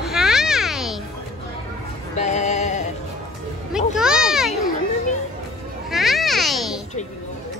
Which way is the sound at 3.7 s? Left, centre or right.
Centre.